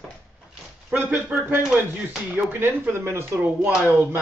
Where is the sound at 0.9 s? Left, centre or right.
Right.